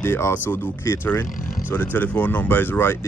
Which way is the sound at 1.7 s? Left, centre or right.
Centre.